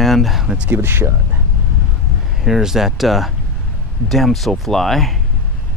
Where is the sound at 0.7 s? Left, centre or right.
Right.